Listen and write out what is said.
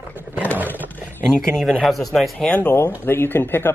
Yeah. And you can even have this nice handle that you can pick up.